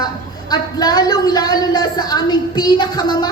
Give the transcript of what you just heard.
At lalong-lalo na sa aming pinakamamahal.